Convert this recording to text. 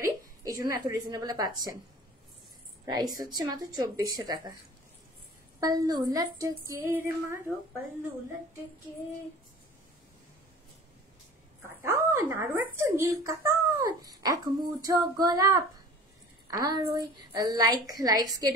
এই জন্য এত রিজনেবল পাচ্ছেন। প্রাইস হচ্ছে মাত্র 2400 টাকা। পাল্লু লটকে রে মারো পাল্লু লটকে। কাতান, আরো একটা নীল কাতান, এক মুঠো গোলাপ। আর ওই লাইক।